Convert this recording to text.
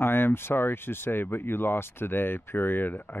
I am sorry to say, but you lost today. I